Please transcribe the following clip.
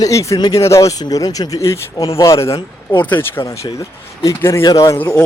İlk filmi yine daha üstün görüyorum çünkü ilk onu var eden, ortaya çıkaran şeydir. İlklerin yeri ayrıdır. O.